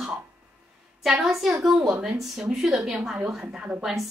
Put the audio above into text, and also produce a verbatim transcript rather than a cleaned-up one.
好。甲状腺跟我们情绪的变化有很大的关系。